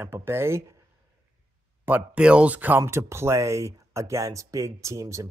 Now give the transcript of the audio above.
Tampa Bay. But Bills come to play against big teams in